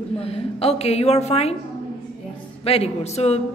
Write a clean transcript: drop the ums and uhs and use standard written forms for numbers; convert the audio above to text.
Good morning. Okay, you are fine? Yes. Very good. So.